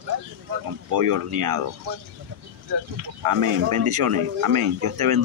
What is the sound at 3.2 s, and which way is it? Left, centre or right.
Speech, right.